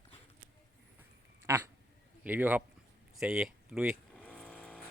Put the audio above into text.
อ่ะ รีวิวครับเสียเอลุย